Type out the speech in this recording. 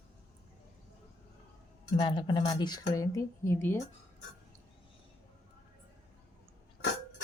ভালো করে মালিশ করে দিই ঘি দিয়ে।